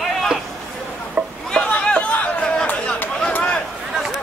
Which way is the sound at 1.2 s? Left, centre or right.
Right.